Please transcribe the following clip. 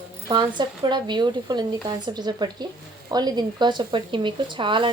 Concept కూడా beautiful ఉంది. Concept వచ్చేప్పటికి ఓన్లీ దీని కాస్ట్ వచ్చేప్పటికి మీకు చాలా.